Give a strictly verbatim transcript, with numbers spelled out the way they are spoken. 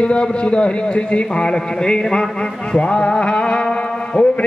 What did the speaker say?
प्रसीद ह्रीं श्री श्री महालक्ष्म्यै नमः स्वाहा। ओम।